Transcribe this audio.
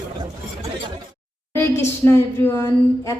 Hare Krishna everyone.